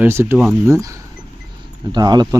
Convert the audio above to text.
കഴിച്ചിട്ട് വന്ന് എന്നിട്ട് ആളിപ്പം.